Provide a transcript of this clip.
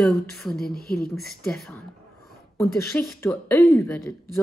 Bloot vun den hilligen Stephan. Un de Schicht doröver, de